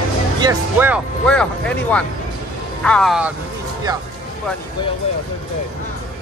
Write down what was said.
Yes, well, anyone. 啊，你 miss 掉，不然你 well well 对不对？